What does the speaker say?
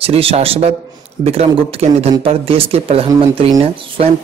श्री शाश्वत विक्रम गुप्त के निधन पर देश के प्रधानमंत्री ने स्वयं।